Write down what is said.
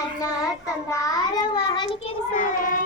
ತಂದಾರವ ಹನಿಕೆರಿ ಸರ.